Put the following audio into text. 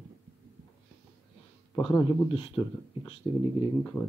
Baxıram ki, bu düsturdur. X üstəgəl y-in kvadratı.